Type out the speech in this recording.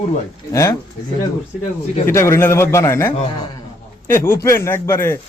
হ্যাঁ, চিটাগুড় ইংরেজি মদ বানায় না? উপেন একবারে।